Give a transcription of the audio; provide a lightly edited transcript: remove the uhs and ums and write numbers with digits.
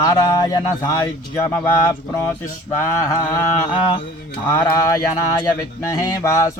నారాయణ సాయుజ్యమవాప్నోతి స్వాహా. నారాయణాయ విద్మహే వాసు.